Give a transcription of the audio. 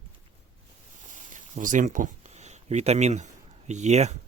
Взимку вітамін Е.